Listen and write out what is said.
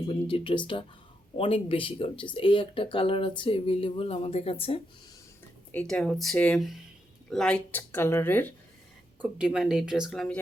যে ড্রেসটা অনেক বেশি গর্জিয়াস। এই একটা কালার আছে অ্যাভেলেবল আমাদের কাছে, এটা হচ্ছে লাইট কালারের, খুব ডিমান্ড এই ড্রেসগুলো। আমি।